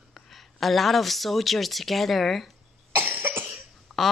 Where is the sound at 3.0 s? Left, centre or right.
Right.